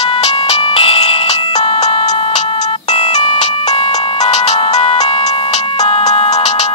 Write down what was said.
(no speech)